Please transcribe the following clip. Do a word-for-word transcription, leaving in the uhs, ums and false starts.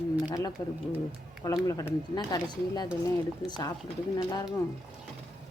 இந்த கடலப்பருப்பு குழம்புல கிடந்துச்சுன்னா கடைசியில் அதெல்லாம் எடுத்து சாப்பிட்றதுக்கு நல்லாயிருக்கும்.